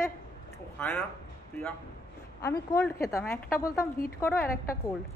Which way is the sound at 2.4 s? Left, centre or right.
Centre.